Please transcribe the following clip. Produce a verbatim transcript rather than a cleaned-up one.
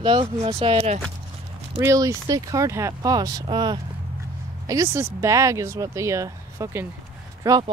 Though, unless I had a really thick hard hat. Pause. Uh, I guess this bag is what the, uh, fucking drop